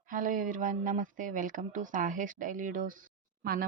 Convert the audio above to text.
Hello everyone, నమస్తే. Welcome to Sahesh daily dose. మనం.